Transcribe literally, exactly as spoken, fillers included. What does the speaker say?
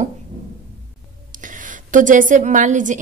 तो जैसे मान लीजिए।